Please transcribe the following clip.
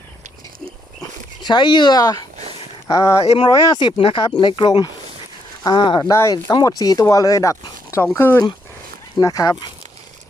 ใช้เหยื่อM150นะครับ ในกรง ได้ทั้งหมด 4 ตัวเลยดัก 2 คืน นะครับ